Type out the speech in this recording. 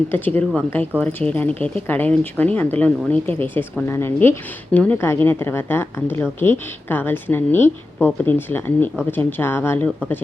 చింత చిగురు వంకాయ కూర చేయడానికైతే కడాయి ఉంచుకొని అందులో నూనె అయితే వేసేసుకున్నానండి. నూనె కాగిన తర్వాత అందులోకి కావలసినన్ని పోపు దినుసులు అన్నీ, ఒక చెంచా ఆవాలు, ఒక